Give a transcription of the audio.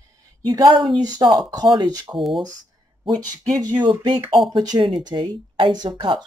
You go and you start a college course, which gives you a big opportunity, Ace of Cups.